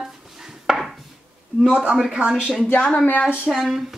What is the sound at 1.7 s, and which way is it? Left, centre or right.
Speech, right.